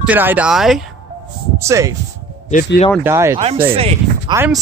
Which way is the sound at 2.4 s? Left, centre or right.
Left.